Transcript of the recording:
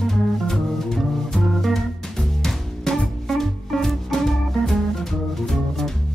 (no speech)